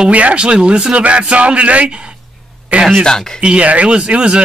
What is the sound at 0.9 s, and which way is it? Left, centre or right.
Speech, right.